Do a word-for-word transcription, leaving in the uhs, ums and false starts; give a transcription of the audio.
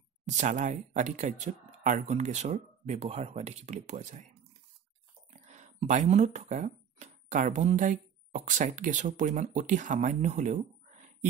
জ্বালাই আদি কাৰ্যত আৰ্গন গেছৰ ব্যৱহাৰ হোৱা দেখিবলৈ পোৱা যায়। বায়ুমণ্ডলত থকা কাৰ্বন ডাই অক্সাইড গেছৰ পৰিমাণ অতি সামান্য হ'লেও। ই।